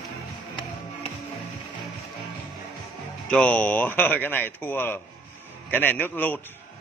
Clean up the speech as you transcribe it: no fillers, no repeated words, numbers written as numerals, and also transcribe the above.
Trời ơi, cái này thua rồi. Cái này nước lụt.